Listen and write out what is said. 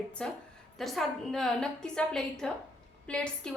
तर नक्कीच आपल्या इथं प्लेट्स किंवा.